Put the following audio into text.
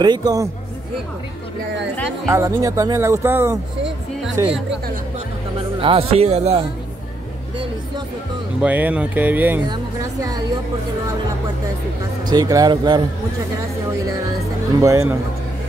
Rico. Rico. Le agradecemos. ¿A la niña también le ha gustado? Sí, también rica las papas, camarón. Ah, sí, ¿verdad? Delicioso todo. Bueno, qué bien. Le damos gracias a Dios porque nos abre la puerta de su casa. Sí, claro, claro. Muchas gracias, hoy le agradecemos. Bueno. Mucho, mucho.